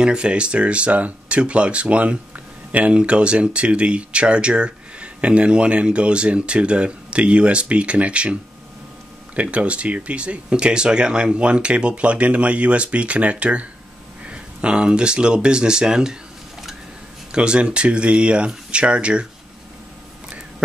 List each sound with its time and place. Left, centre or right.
0.0 s speech: centre
17.3 s speech: centre